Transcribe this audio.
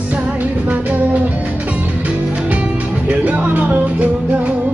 Side my love.